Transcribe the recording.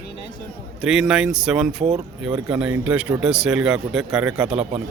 3974. ఎవరికైనా ఇంట్రెస్ట్ ఉంటే, సేల్ కాకుంటే కార్యకర్తల పని.